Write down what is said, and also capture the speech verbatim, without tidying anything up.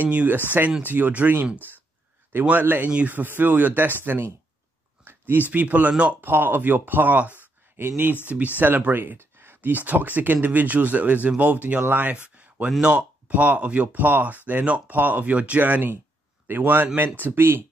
You ascend to your dreams. They weren't letting you fulfill your destiny. These people are not part of your path. It needs to be celebrated. These toxic individuals that was involved in your life were not part of your path. They're not part of your journey. They weren't meant to be.